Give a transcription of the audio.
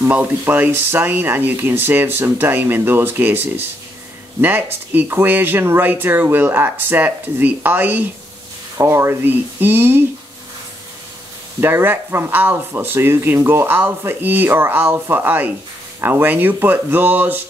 Multiply sign and you can save some time in those cases. Next, equation writer will accept the I or the E direct from alpha. So you can go alpha E or alpha I. And when you put those